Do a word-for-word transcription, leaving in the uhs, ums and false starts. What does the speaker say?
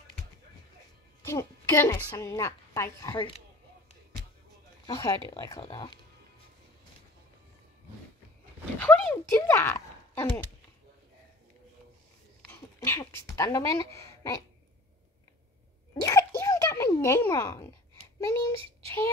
Thank goodness I'm not by her. Okay, I do like her though. How do you do that? Um, Max Thunderman? My, you even got my name wrong. My name's Chan.